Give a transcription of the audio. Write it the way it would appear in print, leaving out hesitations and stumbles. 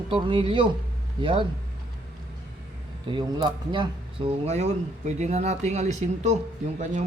Tornilyo. Yan. Ito yung lock niya. So ngayon, pwede na nating alisin to, yung kanyang